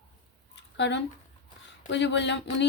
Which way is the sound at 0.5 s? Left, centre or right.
Left.